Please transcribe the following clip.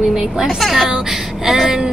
We Make Lifestyle, and